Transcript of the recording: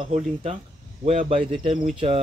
Holding tank, whereby the time which